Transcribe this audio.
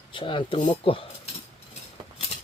잔뜩 먹고.